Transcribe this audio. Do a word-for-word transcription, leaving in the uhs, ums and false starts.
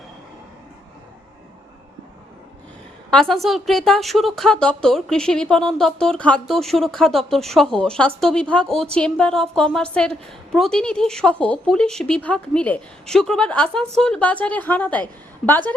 আসানসোল ক্রেতা সুরক্ষা দপ্তর, কৃষি বিপণন দপ্তর, খাদ্য সুরক্ষা দপ্তর সহ স্বাস্থ্য বিভাগ ও চেম্বার অব কমার্সের প্রতিনিধি সহ পুলিশ বিভাগ মিলে শুক্রবার আসানসোল বাজারে হানা দেয়। বাজারে।